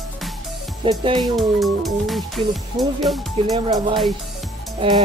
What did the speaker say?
Você tem um estilo Fusion, que lembra mais.